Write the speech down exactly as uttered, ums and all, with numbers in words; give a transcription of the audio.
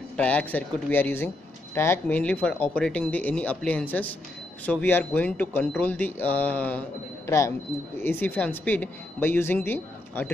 Triac circuit we are using. Triac mainly for operating the any appliances. So we are going to control the uh, A C fan speed by using the uh,